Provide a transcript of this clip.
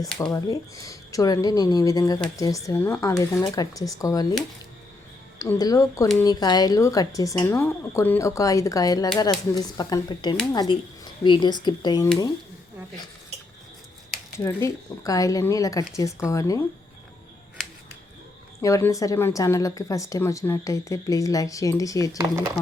చేసుకోవాలి. చూడండి, నేను ఏ విధంగా కట్ చేస్తానో ఆ విధంగా కట్ చేసుకోవాలి. ఇందులో కొన్ని కాయలు కట్ చేశాను, కొన్ని ఒక 5 కాయల్లాగా రసం తీసి పక్కన పెట్టాను. అది వీడియో స్కిప్ అయింది. చూడండి, కాయలన్నీ ఇలా కట్ చేసుకోవాలి. ఎవరైనా సరే మన ఛానల్లోకి ఫస్ట్ టైం వచ్చినట్టయితే ప్లీజ్ లైక్ చేయండి, షేర్ చేయండి.